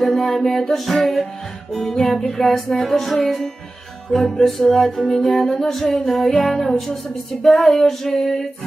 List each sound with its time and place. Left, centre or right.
0.0 s music: centre
7.4 s music: centre